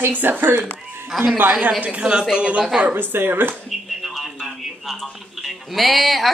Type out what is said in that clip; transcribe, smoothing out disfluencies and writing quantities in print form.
Takes up her. You might have to cut out the little part with Sam. Man,